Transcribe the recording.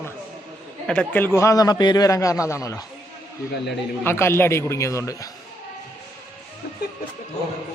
എടക്കൽ ഗുഹ എന്ന് പറഞ്ഞ പേര് വരാൻ കാരണം അതാണല്ലോ, ആ കല്ലടി കുടുങ്ങിയതുകൊണ്ട്.